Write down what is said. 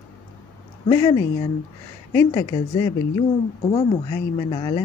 مهنيا، انت جذاب اليوم ومهيمن على.